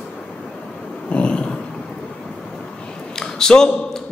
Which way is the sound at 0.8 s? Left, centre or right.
Left.